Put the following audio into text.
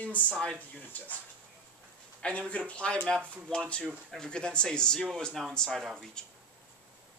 Inside the unit disk. And then we could apply a map if we wanted to, and we could then say 0 is now inside our region.